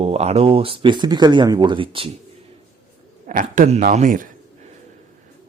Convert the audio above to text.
আরও স্পেসিফিক্যালি আমি বলে দিচ্ছি, একটা নামের।